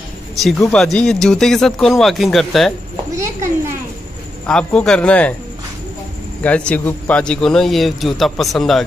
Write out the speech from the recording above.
चीकू पाजी, ये जूते के साथ कौन वॉकिंग करता है? मुझे करना है। आपको करना है। गाइस चीकू पाजी को ना ये जूता पसंद आ।